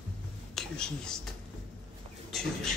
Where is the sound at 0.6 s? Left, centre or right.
Centre.